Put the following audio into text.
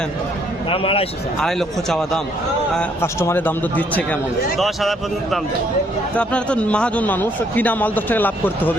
দাম 250। 2.5 লক্ষ চাওয়া দাম। কাস্টমারের দাম তো দিচ্ছে কেমন? 10,000 পর্যন্ত দাম দেয়। তো আপনারা তো মহাজন মানুষ, কিনা মাল 10 টাকা লাভ করতে হবে।